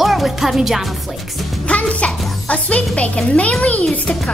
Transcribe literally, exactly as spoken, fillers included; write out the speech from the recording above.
Or with Parmigiano flakes. Pancetta, a sweet bacon mainly used to cook.